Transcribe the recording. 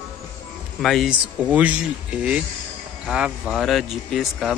Mas hoje é a vara de pescar.